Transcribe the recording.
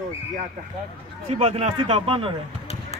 Τσίμπα την αστίτα απάνω, ρε.